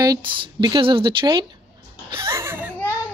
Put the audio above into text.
Hurts because of the train?